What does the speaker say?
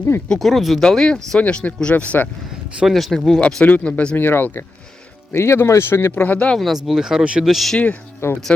Кукурудзу дали, соняшник уже все. Соняшник був абсолютно без мінералки. І я думаю, що не прогадав, у нас були хороші дощі. Це